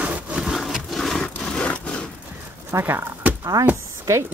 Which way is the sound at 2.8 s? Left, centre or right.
Right.